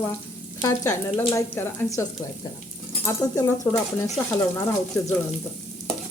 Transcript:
खा चॅनलला लाईक करा आणि सबस्क्राईब करा. आता त्याला थोडं आपण असं हलवणार आहोत ते जळंत.